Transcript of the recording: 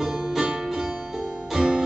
(no speech)